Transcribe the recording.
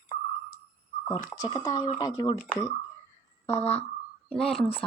കുറച്ചൊക്കെ താഴോട്ടാക്കി കൊടുത്ത്. അപ്പോൾ അതാ ഇതായിരുന്നു.